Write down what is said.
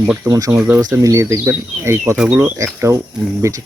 বর্তমান সমাজ ব্যবস্থা মিলিয়ে দেখবেন এই কথাগুলো একটাও।